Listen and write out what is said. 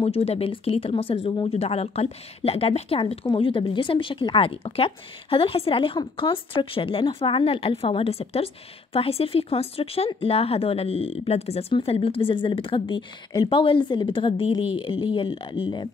موجودة بال skeletal muscles وموجودة على القلب، لا، قاعد بحكي عن بتكون موجودة بالجسم بشكل عادي، okay؟ هذول حيصير عليهم constriction لأنه فعلنا الالفا 1 receptors، فحيصير في constriction لهذول ال blood vessels، مثل ال blood vessels اللي بتغذي ال bowels، اللي بتغذي لي اللي هي.